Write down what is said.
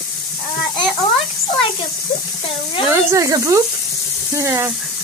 It looks like a poop though, right? It looks like a poop? Yeah.